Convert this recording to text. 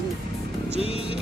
G.